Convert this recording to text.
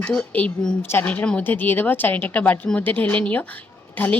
এই চাটনিটার মধ্যে দিয়ে দেবো। চাটনিটা একটা বাটির মধ্যে ঢেলে নিও, তাহলেই।